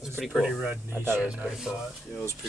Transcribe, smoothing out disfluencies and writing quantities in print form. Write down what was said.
It's pretty cool. Pretty Red Nation, I thought it was pretty cool. Yeah, it was pretty.